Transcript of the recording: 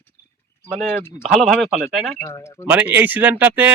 মানে ভালোভাবে ফলে, তাই না? হ্যাঁ, এখন মানে এই সিজনটাতে।